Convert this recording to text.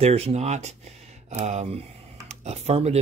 There's not affirmative.